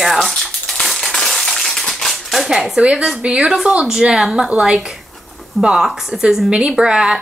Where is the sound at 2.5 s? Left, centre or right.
Centre.